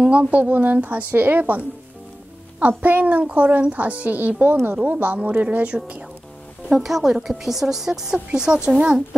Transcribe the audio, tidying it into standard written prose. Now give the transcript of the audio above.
중간 부분은 다시 1번, 앞에 있는 컬은 다시 2번으로 마무리를 해줄게요. 이렇게 하고 이렇게 빗으로 쓱쓱 빗어주면